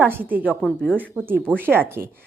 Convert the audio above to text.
রাশিতে যখন বৃহস্পতি বসে আছে,